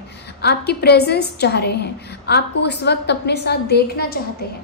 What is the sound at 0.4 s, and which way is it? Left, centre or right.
A woman's voice, left.